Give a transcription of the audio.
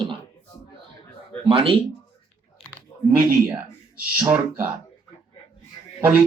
না, মানে মিডিয়া, সরকার।